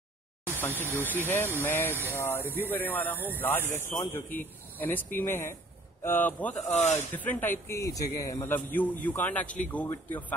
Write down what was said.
संचित जोशी है, मैं रिव्यू करने वाला हूँ राज रेस्टोरेंट जो कि NSP में है। बहुत डिफरेंट टाइप की जगह है, मतलब you can't actually go with your.